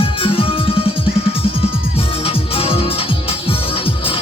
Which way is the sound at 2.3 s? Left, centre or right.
Left.